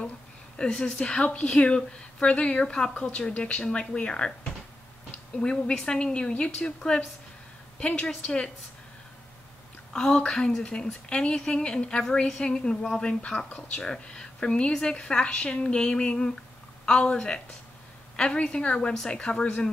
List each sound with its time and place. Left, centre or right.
0.6 s speech: centre
5.4 s speech: centre
9.9 s speech: centre